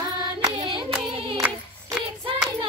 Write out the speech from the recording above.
भने नि ठिक छैन।